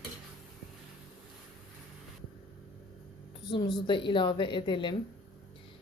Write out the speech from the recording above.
Tuzumuzu da ilave edelim.